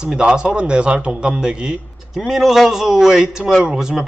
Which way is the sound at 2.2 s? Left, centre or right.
Centre.